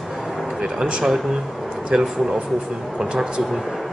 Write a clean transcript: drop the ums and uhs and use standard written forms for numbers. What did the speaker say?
Gerät anschalten, Telefon aufrufen, Kontakt suchen.